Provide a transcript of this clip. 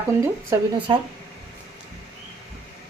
टाकून देऊ चवीनुसार.